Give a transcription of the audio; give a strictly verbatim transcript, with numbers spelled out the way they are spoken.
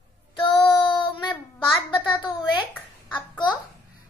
तो मैं बात बताता हूँ एक आपको।